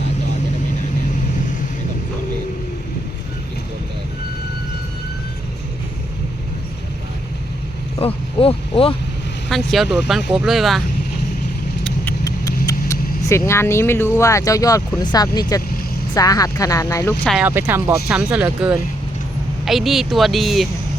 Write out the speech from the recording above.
จราจรจะได้ไม่หนาแน่นไม่ต้องสวนเลน กินบนเลย โอ้โอ้โอ้ ขั้นเขียวโดดปันกบเลยว่ะ เสร็จงานนี้ไม่รู้ว่าเจ้ายอดขุนทรัพย์นี่จะสาหัสขนาดไหนลูกชายเอาไปทำบอบช้ำซะเหลือเกิน ไอ้ดีตัวดี